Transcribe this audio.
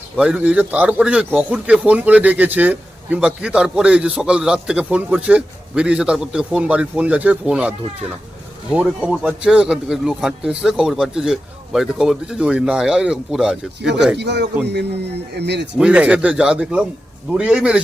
বাড়ি ঢুকে গেছে। তারপরে যে কখন কে ফোন করে ডেকেছে কিংবা কি, তারপরে এই যে সকাল রাত থেকে ফোন করছে, বেরিয়েছে, তারপর থেকে ফোন, বাড়ির ফোন যাচ্ছে, ফোন আর ধরছে না। ভোরে খবর পাচ্ছে, ওখান থেকে লোক হাঁটতে এসছে, খবর পাচ্ছে যে বাড়িতে খবর দিচ্ছে যে ওই না আর এরকম পুরো আছে। এটাই। কিভাবে ওকে মেরেছে? মেরেছে, যা দেখলাম দড়িয়েই মেরেছে।